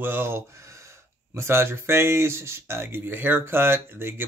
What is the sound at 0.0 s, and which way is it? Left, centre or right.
Speech, right.